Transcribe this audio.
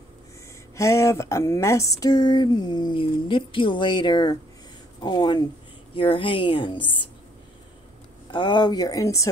Have a master manipulator on your hands. Oh, you're in so